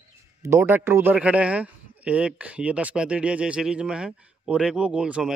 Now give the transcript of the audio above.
दो ट्रैक्टर उधर खड़े हैं, एक ये 1035 DI J series में है और एक वो गोल सो में।